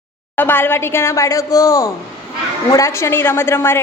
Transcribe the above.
બાલવાટિકાના બાળકો, મૂળાક્ષરની રમત રમવા.